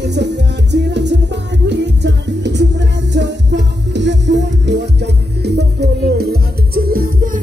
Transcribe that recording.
ทำงานที่รัฐบาลวิจารณ์จึงรักเธอความเรื่องดวงปวดใจต้องโกโลกหลักที่แล้ว